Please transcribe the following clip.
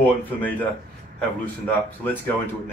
Important for me to have loosened up. So let's go into it now.